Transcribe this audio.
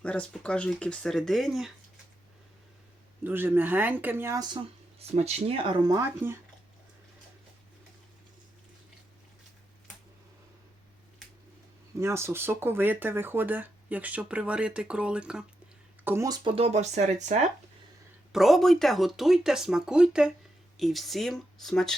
Зараз покажу, які всередині. Дуже м'ягеньке м'ясо, смачні, ароматні. М'ясо соковите виходить, якщо приварити кролика. Кому сподобався рецепт, пробуйте, готуйте, смакуйте і всім смачного!